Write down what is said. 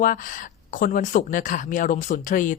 ว่า คนวันศุกร์เนี่ยค่ะมีอารมณ์สุนทรี